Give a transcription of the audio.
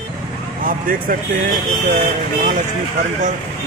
आप देख सकते हैं इस महालक्ष्मी फर्म पर।